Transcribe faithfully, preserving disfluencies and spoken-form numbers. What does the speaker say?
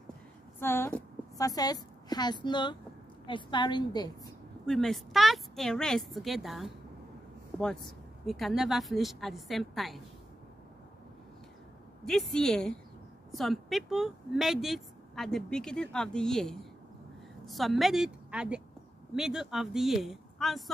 So success has no expiring date. We may start a race together, but we can never finish at the same time. This year, some people made it at the beginning of the year, some made it at the middle of the year, and some.